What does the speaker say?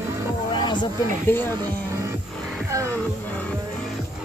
Four eyes up in the building. Oh my word.